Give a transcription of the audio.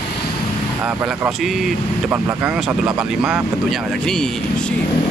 Pelek Rossi depan belakang 185, bentuknya kayak gini sih.